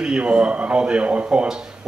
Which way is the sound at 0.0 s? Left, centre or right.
Right.